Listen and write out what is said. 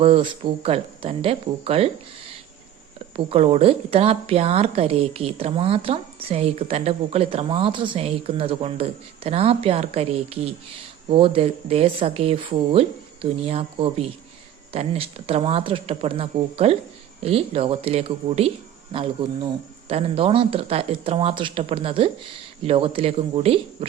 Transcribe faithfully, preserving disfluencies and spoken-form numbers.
Flowers, പൂക്കൾ, തന്റെ പൂക്കൾ പൂക്കളോട് ഇത്ര പ്യാർ കരേക്കി, ഇത്രമാത്രം സ്നേഹിക്കും, തന്റെ പൂക്കൾ ഇത്രമാത്രം സ്നേഹിക്കുന്നത് കൊണ്ട്, ഇത്തനാ പ്യാർ കരേക്കി വോ ദേ സകേ ഫൂൽ ദുനിയാ കോബി, തന്നെ ഇഷ്ട ഇത്രമാത്രം ഇഷ്ടപ്പെടുന്ന പൂക്കൾ ഈ ലോകത്തിലേക്ക് കൂടി നൽകുന്നു. താൻ എന്താണോ ഇത്ര ഇത്രമാത്രം ഇഷ്ടപ്പെടുന്നത് ലോകത്തിലേക്കും കൂടി.